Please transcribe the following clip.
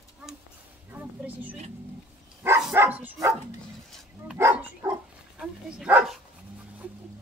Vamos, vamos, Preciso. Vamos, Preciso. Vamos, Preciso. Vamos, Preciso.